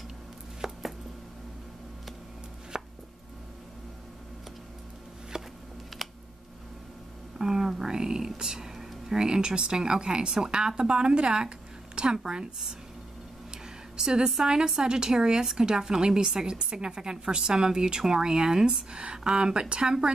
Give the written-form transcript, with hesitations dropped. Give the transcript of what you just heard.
All right. Very interesting. Okay, so at the bottom of the deck, Temperance. So the sign of Sagittarius could definitely be significant for some of you Taurians, but Temperance